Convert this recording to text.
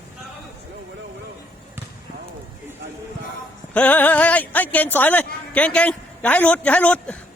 เฮ้ยเฮ้ยเฮ้ยเฮ้ยเฮ้ยเก่งสอยเลยเก่งเก่งอย่าให้หลุดอย่าให้หลุด